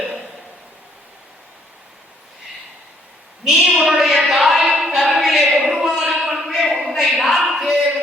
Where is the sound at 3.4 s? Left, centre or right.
Centre.